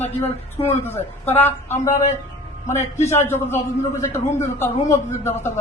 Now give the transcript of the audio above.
কিভাবে স্কুল হইতেছে, তারা আমরা মানে কি সাহায্য করতেছে, অতদিন একটা রুম দিতে, তার রুমও ব্যবস্থা।